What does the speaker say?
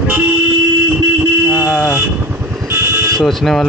सोचने वाला।